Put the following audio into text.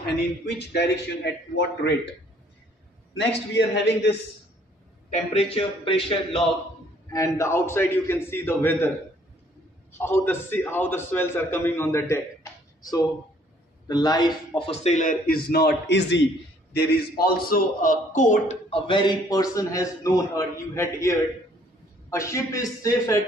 And in which direction at what rate. Next, we are having this temperature pressure log, and the outside you can see the weather, how the swells are coming on the deck. So the life of a sailor is not easy. There is also a quote a very person has known or you had heard: a ship is safe at